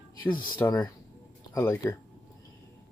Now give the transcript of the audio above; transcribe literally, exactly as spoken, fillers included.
She's a stunner. I like her.